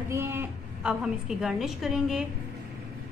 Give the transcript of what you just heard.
दिए हैं। अब हम इसकी गार्निश करेंगे।